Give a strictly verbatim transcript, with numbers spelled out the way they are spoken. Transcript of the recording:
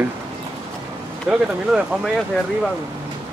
Creo que también lo dejó a medias ahí arriba, güey.